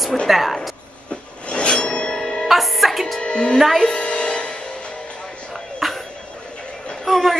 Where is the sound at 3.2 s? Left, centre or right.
Left.